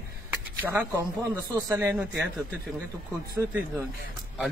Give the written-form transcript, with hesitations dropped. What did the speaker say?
Sara comprendre so osala ye no théâtre te, tolingi tokotisa te donc.